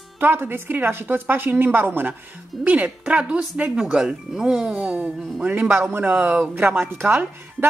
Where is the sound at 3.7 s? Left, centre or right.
Centre.